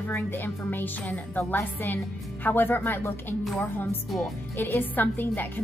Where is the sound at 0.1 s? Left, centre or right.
Left.